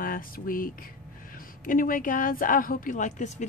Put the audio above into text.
Last week. Anyway, guys, I hope you like this video.